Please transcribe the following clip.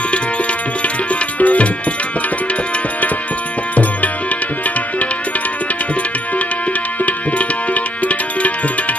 (no speech)